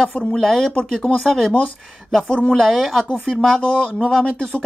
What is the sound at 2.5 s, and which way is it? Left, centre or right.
Speech, centre.